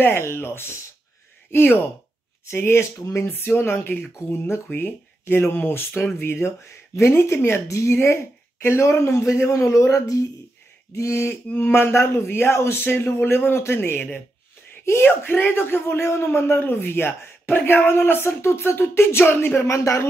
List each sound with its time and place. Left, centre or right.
0.0 s a man's voice: left
1.5 s speech: left
2.4 s speech: left
3.3 s a man's voice: left
4.2 s a man's voice: left
7.2 s a man's voice: left
7.6 s speech: left
7.9 s speech: left
11.0 s speech: left
11.5 s a man's voice: left
11.9 s a man's voice: left
13.9 s a man's voice: left
19.7 s speech: left